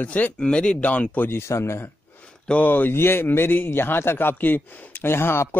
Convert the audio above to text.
से मेरी down position में है। तो ये मेरी यहाँ तक आपकी यहाँ आपको।